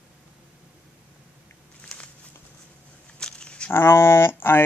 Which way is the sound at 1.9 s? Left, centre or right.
Centre.